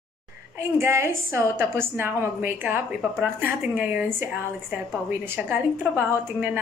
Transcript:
Ayun guys, so tapos na ako mag-makeup. Ipaprank natin ngayon si Alex dahil pauwi na siya galing trabaho. Tingnan.